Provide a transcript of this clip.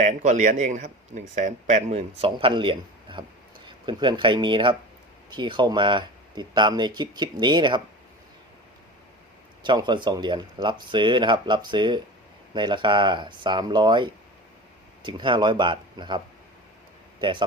นกว่าเหรียญเองนะครับ182,000เหรียญนะครับ เพื่อนๆใครมีนะครับ ที่เข้ามาติดตามในคลิปนี้นะครับ ช่องคนส่งเหรียญรับซื้อนะครับ รับซื้อในราคา 300 ถึง 500 บาทนะครับ แต่ส